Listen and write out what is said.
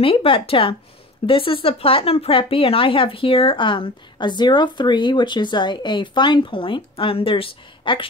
Me, but this is the Platinum Preppy, and I have here a 03, which is a fine point. There's extra.